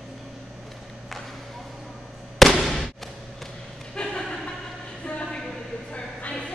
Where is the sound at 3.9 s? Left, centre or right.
Centre.